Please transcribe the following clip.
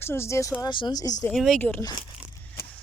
Diye sorarsanız izleyin ve görün.